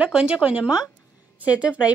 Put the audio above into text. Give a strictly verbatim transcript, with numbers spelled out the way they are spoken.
கொஞ்சம் கொஞ்சமாக சேர்த்து ஃப்ரை.